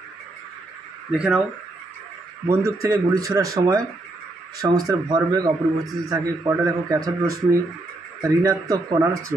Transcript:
দেখে নাও, বন্দুক থেকে গুলি ছোড়ার সময় সংস্থার ভরবেগ অপরিবর্তিত থাকে। কটা দেখো, ক্যাথোড রশ্মি ঋণাত্মক কণার স্রোত।